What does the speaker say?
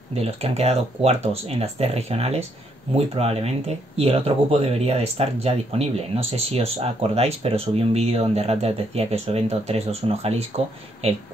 De los que han quedado cuartos en las tres regionales, muy probablemente, y el otro cupo debería de estar ya disponible. No sé si os acordáis, pero subí un vídeo donde Rapder decía que su evento 321 Jalisco, el